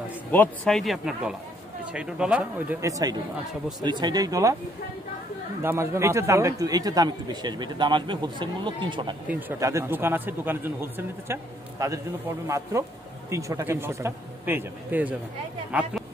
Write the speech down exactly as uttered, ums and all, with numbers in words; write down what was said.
Both সাইডই আপনার dollar, এই সাইডও ডলার, এই সাইডও। আচ্ছা, দুই সাইডেই ডলার। দাম আসবে, এইটার দামটা একটু, এইটার দাম একটু বেশি আসবে। এটার দাম আসবে হোলসেল মূল্য তিনশো টাকা। তিনশো টাকা। যাদের দোকান আছে, দোকানের জন্য হোলসেল নিতে চান তাদের জন্য পড়বে মাত্র তিনশো টাকা। তিনশো টাকা পেয়ে যাবে, পেয়ে যাবে মাত্র।